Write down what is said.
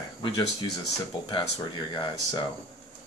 We just use a simple password here, guys. So.